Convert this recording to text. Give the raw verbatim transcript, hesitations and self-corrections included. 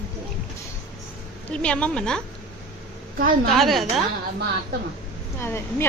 మీ అమ్మమ్మనా? కాదు. కాదు కదా? మా అత్తమ్మ. అదే మీ.